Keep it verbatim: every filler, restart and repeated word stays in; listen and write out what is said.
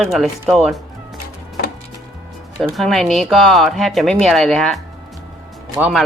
กับ redstone ส่วนข้างในนี้ก็แทบจะไม่มีอะไรเลยฮะ ผมก็มา